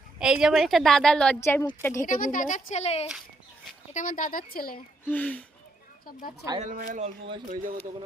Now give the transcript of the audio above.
এই যে আমার একটা দাদা লজ্জায় মুখটা ঢেকে দিল। এটা আমার দাদার ছেলে, এটা আমার দাদার ছেলে, সব দাদার ছেলে। ভাইরাল ভাইরাল অল্প বয়স হয়ে যাবো তখন।